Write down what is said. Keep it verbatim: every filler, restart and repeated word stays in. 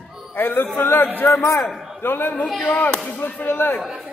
Hey, look for the leg, Jeremiah. Don't let him hook your arms. Just look for the leg.